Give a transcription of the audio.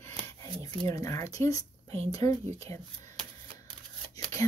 And if you're an artist, painter, you can.